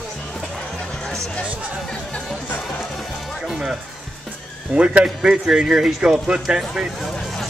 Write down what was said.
When we take a picture in here, he's gonna put that picture.